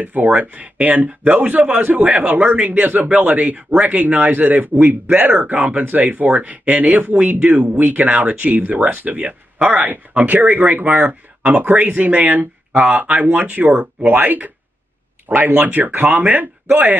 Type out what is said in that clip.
For it. And those of us who have a learning disability recognize that if we better compensate for it, and if we do, we can outachieve the rest of you. All right, I'm Kerry Grinkmeyer. I'm a crazy man. I want your like. I want your comment. Go ahead.